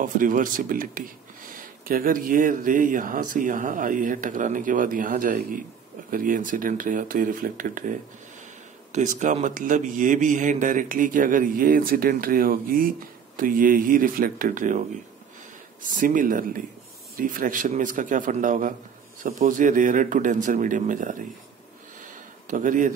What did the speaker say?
Of reversibility, कि अगर ये रे यहाँ से यहाँ आई है, टकराने के बाद यहाँ जाएगी, अगर ये इंसिडेंट रे है तो ये रिफ्लेक्टेड रे है, तो इसका मतलब ये भी है इनडायरेक्टली कि अगर ये इंसिडेंट रे होगी तो ये ही रिफ्लेक्टेड रे होगी। सिमिलरली रिफ्रैक्शन में इसका क्या फंडा होगा, सपोज ये rarer to denser medium में जा रही है, तो अगर ये